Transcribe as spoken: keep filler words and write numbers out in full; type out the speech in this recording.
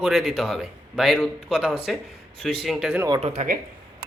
করে দিতে হবে। ভাইয়ের কথা হচ্ছে সুইচিংটা যেন অটো থাকে।